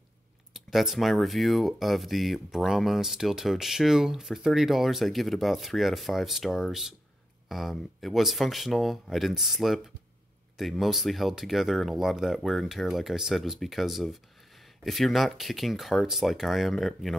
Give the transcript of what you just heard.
That's my review of the Brahma Steel-Toed shoe. For $30, I give it about 3 out of 5 stars. It was functional. I didn't slip. They mostly held together, and a lot of that wear and tear, like I said, was because of if you're not kicking carts like I am,